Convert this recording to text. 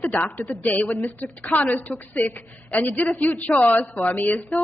The doctor the day when Mr. Connors took sick, and you did a few chores for me is no